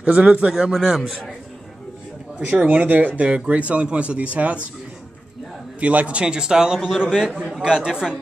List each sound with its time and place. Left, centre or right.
0.0 s speech: right
0.7 s a man's voice: centre
2.4 s speech: right
5.8 s a man's voice: right